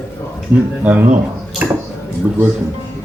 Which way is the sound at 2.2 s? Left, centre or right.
Centre.